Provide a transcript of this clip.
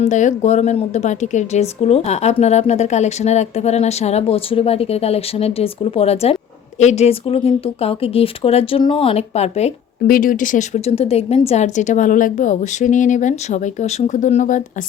আরামদায়ক গরমের মধ্যে বাটিকের ড্রেসগুলো আপনারা আপনাদের কালেকশানে রাখতে পারেন, আর সারা বছরই বাটিকের কালেকশানের ড্রেসগুলো পরা যায়। এই ড্রেসগুলো কিন্তু কাউকে গিফট করার জন্য অনেক পারফেক্ট। ভিডিওটি শেষ পর্যন্ত দেখবেন, যার যেটা ভালো লাগবে অবশ্যই নিয়ে নেবেন। সবাইকে অসংখ্য ধন্যবাদ।